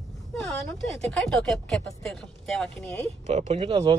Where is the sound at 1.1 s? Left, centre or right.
Centre.